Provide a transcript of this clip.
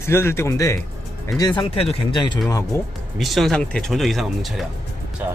들려드릴 건데 엔진 상태도 굉장히 조용하고 미션 상태 전혀 이상 없는 차량. 자,